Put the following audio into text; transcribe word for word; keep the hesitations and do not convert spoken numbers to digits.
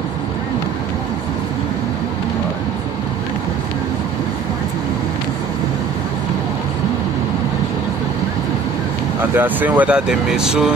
And they are seeing whether they may soon.